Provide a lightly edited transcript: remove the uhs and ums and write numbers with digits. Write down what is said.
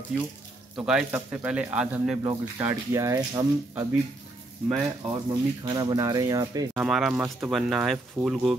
तो गाइस सबसे पहले आज हमने ब्लॉग स्टार्ट किया है। हम अभी मैं और मम्मी खाना बना रहे हैं। यहाँ पे हमारा मस्त बनना है फूल गोभी।